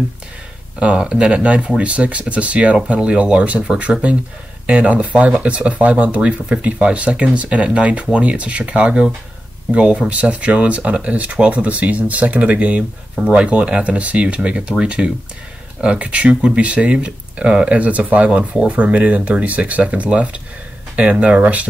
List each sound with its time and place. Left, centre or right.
0.7 s speech: right